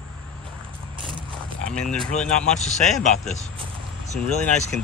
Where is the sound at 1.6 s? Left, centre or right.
Centre.